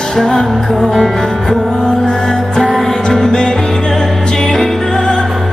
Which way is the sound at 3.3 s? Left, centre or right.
Centre.